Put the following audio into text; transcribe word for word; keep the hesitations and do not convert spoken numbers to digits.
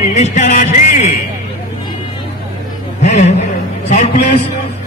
Mister Ashi. Hello, sound please.